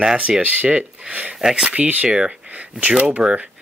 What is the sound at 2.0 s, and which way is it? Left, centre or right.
Speech, centre.